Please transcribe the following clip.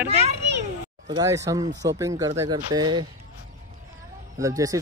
तो गाइस हम शॉपिंग करते करते मतलब जैसे।